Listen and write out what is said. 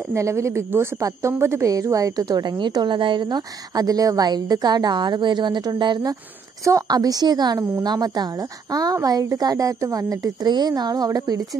നിലവിൽ big boss 19 പേരുമായിട്ട് തുടങ്ങിയിട്ടുള്ളതായിരുന്നു. അതിൽ wild card 6 പേര് വന്നിട്ടുണ്ടായിരുന്നു. സോ അഭിഷേകാണ് മൂന്നാമത്തെ ആൾ. ആ വൈൽഡ് കാർഡായിട്ട് വന്നിട്ട് ഇത്രയും നാളും അവിടെ പിടിച്ച്